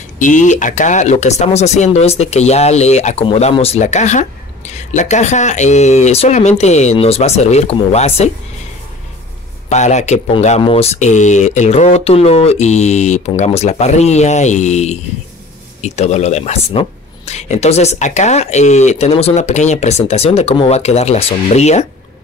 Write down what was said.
Y acá lo que estamos haciendo es de que ya le acomodamos la caja. La caja solamente nos va a servir como base para que pongamos el rótulo y pongamos la parrilla y todo lo demás, ¿no? Entonces acá tenemos una pequeña presentación de cómo va a quedar la sombrilla.